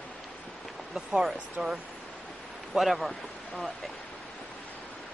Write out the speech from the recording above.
The forest or whatever.